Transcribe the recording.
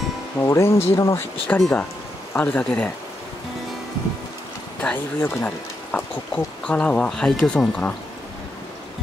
もうオレンジ色の光があるだけでだいぶ良くなる。あ、ここからは廃墟ゾーンかな。